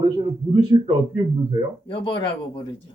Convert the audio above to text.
어르신을 부르실 때 어떻게 부르세요? 여보라고 부르죠.